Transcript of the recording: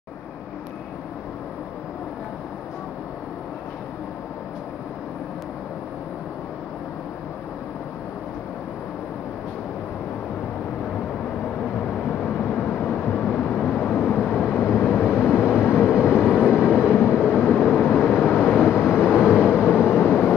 (no speech)